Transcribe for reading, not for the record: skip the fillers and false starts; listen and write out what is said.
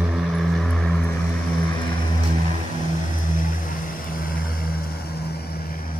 (no speech)